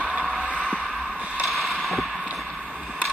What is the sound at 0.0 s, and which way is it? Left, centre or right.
Vehicle, right.